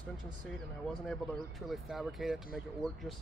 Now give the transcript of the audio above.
Suspension seat, and I wasn't able to truly fabricate it to make it work just